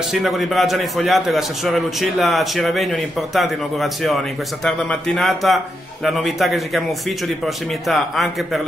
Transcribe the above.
Sindaco di Bra Gianni Fogliato e l'assessore Lucilla Ciravegna, un'importante inaugurazione in questa tarda mattinata, la novità che si chiama ufficio di prossimità anche per